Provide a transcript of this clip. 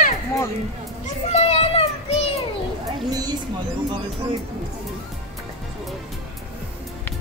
Molim. Smo jednom bili. Nismo, ljubavi, prvi put.